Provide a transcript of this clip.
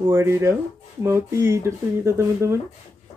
Wadidaw, mau tidur ternyata teman-teman.